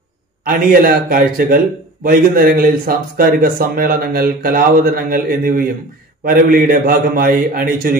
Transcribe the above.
അണിയല കാഴ്ചകൾ, വൈകുന്നേരങ്ങളിൽ സാംസ്കാരിക സമ്മേളനങ്ങൾ, കലാവതരണങ്ങൾ എന്നിവയും വരവിളിയുടെ ഭാഗമായി അണിയിച്ചൊരുക്കി.